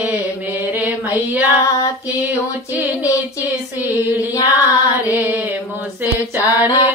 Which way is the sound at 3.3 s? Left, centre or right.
Right.